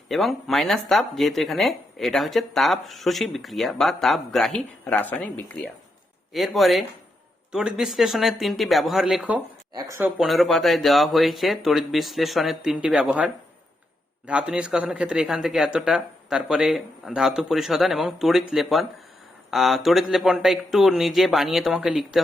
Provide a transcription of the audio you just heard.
এবং মাইনাস তাপ, যেহেতু এখানে এটা হচ্ছে তাপ শোষী বিক্রিয়া বা তাপগ্রাহী রাসায়নিক বিক্রিয়া। এরপরে তড়িৎ বিশ্লেষণের তিনটি ব্যবহার লেখো। 115 পাতায় দেওয়া হয়েছে তড়িৎ বিশ্লেষণের তিনটি ব্যবহার। ধাতু নিষ্কাশনের ক্ষেত্রে এখান থেকে এতটা, তারপরে ধাতু পরিশোধন এবং তড়িৎ লেপন। তড়িৎ লেপনটা একটু নিজে বানিয়ে তোমাকে লিখতে।